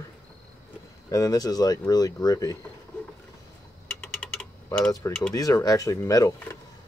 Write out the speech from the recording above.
And then this is like really grippy. Wow, that's pretty cool. These are actually metal.